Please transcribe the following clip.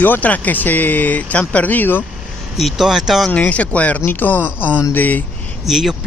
Y otras que se han perdido, y todas estaban en ese cuadernito donde y ellos.